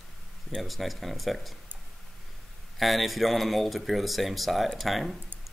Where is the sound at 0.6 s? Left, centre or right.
Centre.